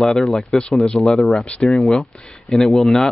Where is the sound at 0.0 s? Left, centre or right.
Centre.